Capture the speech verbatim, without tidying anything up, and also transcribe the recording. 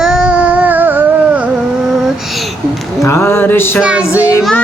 তার সাজে।